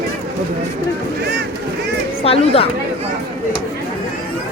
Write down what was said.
Falooda.